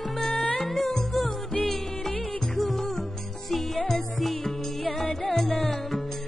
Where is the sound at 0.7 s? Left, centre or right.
Centre.